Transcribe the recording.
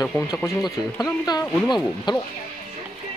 공착 오신 것을 환영합니다. 오늘 마법은 바로.